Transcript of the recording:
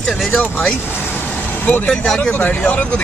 चले जाओ भाई, होटल जाके बैठ जाओ।